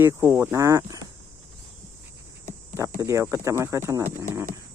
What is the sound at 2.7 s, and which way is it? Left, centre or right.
Speech, centre.